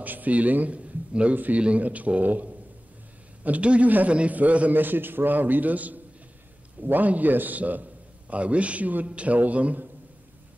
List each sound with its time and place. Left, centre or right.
0.0 s a man's voice: right